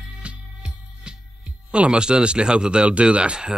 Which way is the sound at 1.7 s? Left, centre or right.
Right.